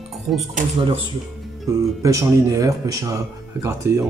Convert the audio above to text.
Grosse, grosse valeur sûre. Pêche en linéaire, pêche à gratter.